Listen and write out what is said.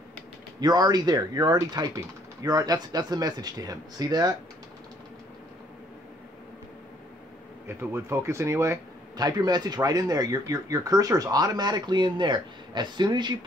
You're already there. You're already typing. That's the message to him. See that? If it would focus anyway. Type your message right in there. Your cursor is automatically in there. As soon as you